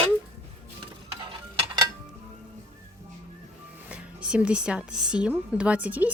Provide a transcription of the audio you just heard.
77, 28.